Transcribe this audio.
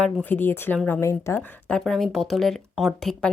মুখে দিয়েছিলাম রামেনটা। তারপর আমি বোতলের অর্ধেক পানি।